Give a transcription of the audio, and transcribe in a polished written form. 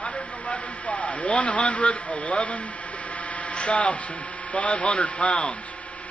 111,500 pounds.